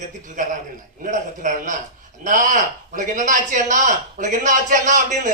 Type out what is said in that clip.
கத்திட்டு இருக்காரா அப்படின்னா, என்னடா கத்துறாருன்னா, அண்ணா உனக்கு என்னென்ன ஆச்சு அண்ணா, உனக்கு என்ன ஆச்சு அண்ணா அப்படின்னு.